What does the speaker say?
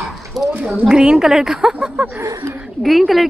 Green colour का, green colour.